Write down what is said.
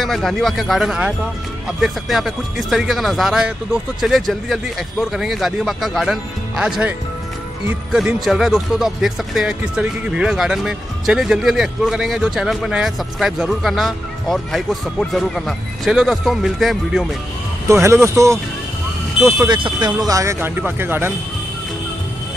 मैं गांधी बाग के गार्डन आया था। अब देख सकते हैं यहाँ पे कुछ इस तरीके का नज़ारा है। तो दोस्तों चलिए जल्दी जल्दी एक्सप्लोर करेंगे गांधी बाग का गार्डन। आज है ईद का दिन चल रहा है दोस्तों, तो आप देख सकते हैं किस तरीके की भीड़ है गार्डन में। चलिए जल्दी जल्दी एक्सप्लोर करेंगे। जो चैनल पर नया है सब्सक्राइब ज़रूर करना और भाई को सपोर्ट ज़रूर करना। चलो दोस्तों मिलते हैं वीडियो में। तो हेलो दोस्तों देख सकते हैं हम लोग आ गए गांधी बाग के गार्डन।